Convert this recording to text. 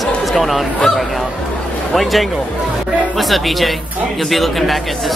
What's going on good right now? Wayne Jangle. What's up, BJ? You'll be looking back at this.